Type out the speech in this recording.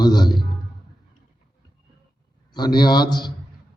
झाली आणि आज.